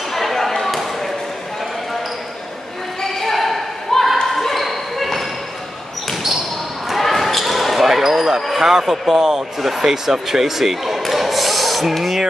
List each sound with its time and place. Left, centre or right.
0.1 s basketball bounce: centre
3.2 s basketball bounce: centre
4.3 s ping: centre
7.0 s basketball bounce: centre
8.5 s speech: centre